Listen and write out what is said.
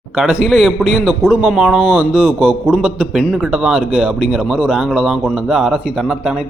கடைசியில் எப்படியும் இந்த குடும்பமானம் வந்து குடும்பத்து பெண்ணுக்கிட்ட தான் இருக்குது அப்படிங்கிற மாதிரி ஒரு ஆங்கிளை தான் கொண்டு வந்து அரசி தன்னைத்தானே.